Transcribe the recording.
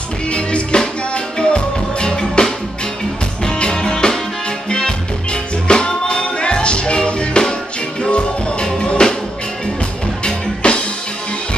Sweetest cake I know. So come on and show me what you know.